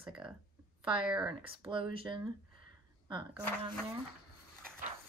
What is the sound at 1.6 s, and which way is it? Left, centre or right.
Speech, centre.